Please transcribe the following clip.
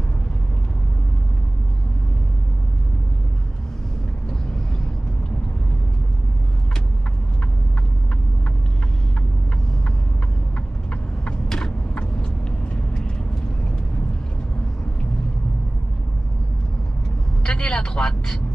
Tenez la droite.